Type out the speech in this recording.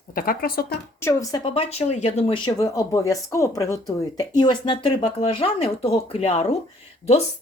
Отака красота. Що ви все побачили, я думаю, що ви обов'язково приготуєте. І ось на три баклажани отого кляру.